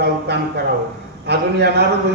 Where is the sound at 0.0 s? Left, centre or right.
Right.